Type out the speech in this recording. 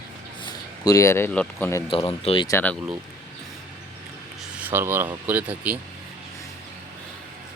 কুরিয়ারে লটকনের ধরন্ত এই চারাগুলো সরবরাহ করে থাকি।